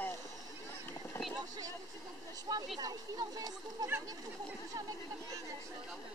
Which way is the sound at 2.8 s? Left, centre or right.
Right.